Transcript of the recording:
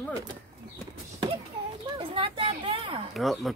Look. It's not that bad. Yep, look.